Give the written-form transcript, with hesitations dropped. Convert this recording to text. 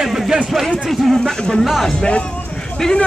But guess what? He teaches you nothing but lies, man. Do you know?